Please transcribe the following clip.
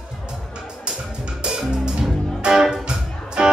(no speech)